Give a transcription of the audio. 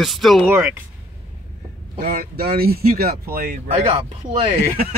It still works. Donnie, you got played, bro. I got played.